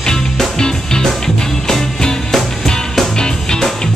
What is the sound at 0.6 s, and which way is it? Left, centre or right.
Music, centre.